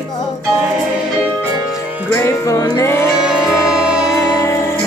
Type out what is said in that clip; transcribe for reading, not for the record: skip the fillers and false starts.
Gratefulness.